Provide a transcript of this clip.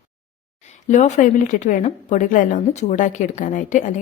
law ഫ്ലെയിമിലിട്ടിട്ട് വേണം പൊടികളെല്ലാം ഒന്ന് ചൂടാക്കി എടുക്കാനായിട്ട്, അല്ലെങ്കിൽ